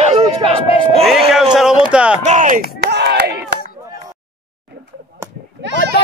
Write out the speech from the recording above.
Vynikajúca robota. Nice, nice!